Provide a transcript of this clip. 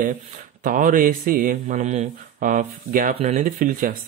తారు వేసి మనము ఆ గ్యాప్ని అనేది ఫిల్ చేస్తాం.